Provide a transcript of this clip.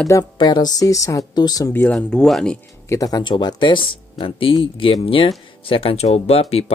Ada versi 192 nih. Kita akan coba tes nanti gamenya. Saya akan coba FIFA.